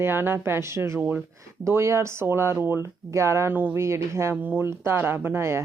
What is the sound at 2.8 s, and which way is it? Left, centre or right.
Speech, right.